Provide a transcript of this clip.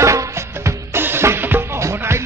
All night.